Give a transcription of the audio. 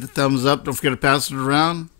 The thumbs up. Don't forget to pass it around.